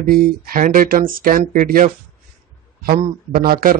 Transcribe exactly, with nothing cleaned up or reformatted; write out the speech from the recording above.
भी hand written scan P D F हम बनाकर।